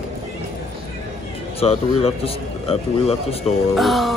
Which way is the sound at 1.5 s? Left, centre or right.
Centre.